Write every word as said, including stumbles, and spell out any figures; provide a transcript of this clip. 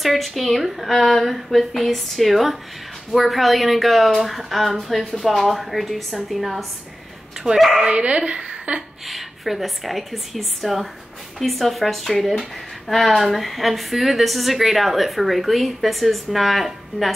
Search game um, with these two. We're probably gonna go um, play with the ball or do something else toy related for this guy because he's still he's still frustrated. Um, and food, this is a great outlet for Wrigley. This is not necessary.